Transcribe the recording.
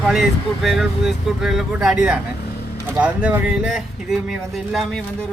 பழைய screw driver புது screw driver போட்டு அடிதானே. அப்போ அந்த வகையில் இதுவுமே வந்து எல்லாமே வந்து.